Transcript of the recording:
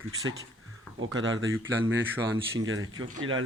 Yüksek. O kadar da yüklenmeye şu an için gerek yok.